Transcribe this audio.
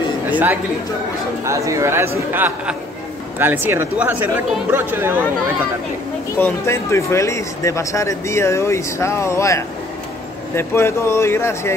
Exactly. Así, gracias. Dale, cierra. Tú vas a cerrar con broche de oro esta tarde. Contento y feliz de pasar el día de hoy, sábado, vaya. Después de todo, doy gracias.